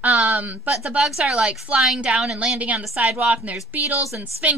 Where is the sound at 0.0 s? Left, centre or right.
Right.